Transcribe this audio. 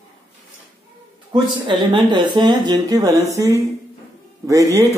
कुछ एलिमेंट ऐसे हैं जिनकी वैलेंसी वेरिएट।